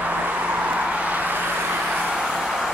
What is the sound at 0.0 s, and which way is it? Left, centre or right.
Vehicle, right.